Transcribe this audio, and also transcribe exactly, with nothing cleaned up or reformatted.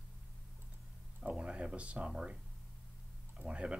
I want to have a summary. I want to have an